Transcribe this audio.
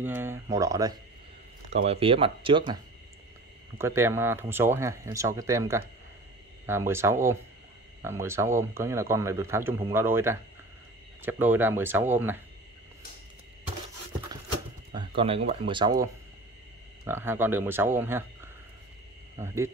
Màu đỏ đây. Còn về phía mặt trước này có tem thông số ha, em sau cái tem coi là 16 ôm, là 16 ôm, có nghĩa là con này được tháo trong thùng loa đôi ra, chép đôi ra 16 ôm này. Con này cũng vậy, 16 ôm. Đó, hai con đều 16 ôm ha. Đít.